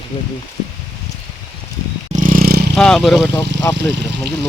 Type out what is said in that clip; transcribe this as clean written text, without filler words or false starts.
हां, बरोबर. आपल्या इकडं म्हणजे.